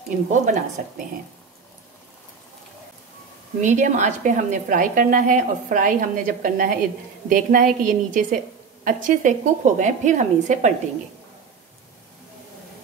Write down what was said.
इनको बना सकते हैं। मीडियम आंच पे हमने फ्राई करना है और फ्राई हमने जब करना है, देखना है कि ये नीचे से अच्छे से कुक हो गए, फिर हम इसे पलटेंगे।